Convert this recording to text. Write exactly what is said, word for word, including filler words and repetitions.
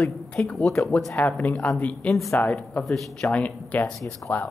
Take a look at what's happening on the inside of this giant gaseous cloud.